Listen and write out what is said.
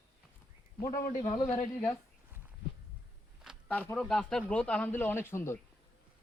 মোটামুটি ভালো ভ্যারাইটির গাছ, তারপরেও গাছটার গ্রোথ আলহামদুলিল্লাহ অনেক সুন্দর।